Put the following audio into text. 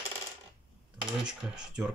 Троечка, шестерка.